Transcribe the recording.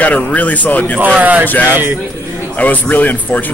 Got a really solid gimp there with the jab. I was really unfortunate.